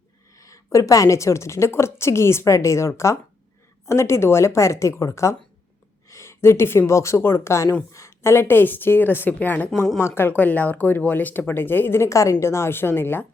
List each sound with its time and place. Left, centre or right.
0.3 s a woman's voice: left